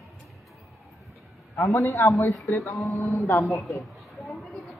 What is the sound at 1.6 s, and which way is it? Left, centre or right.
Speech, left.